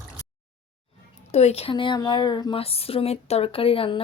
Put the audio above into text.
তো এখানে আমার মাশরুমের তরকারি রান্না।